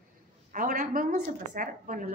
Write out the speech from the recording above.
Ahora vamos a pasar, bueno,